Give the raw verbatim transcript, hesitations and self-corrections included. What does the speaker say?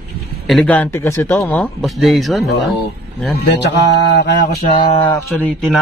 Elegante kasi to, mo, Boss Jason, di ba? Oo. Yan. Then, tsaka kaya ko siya actually tina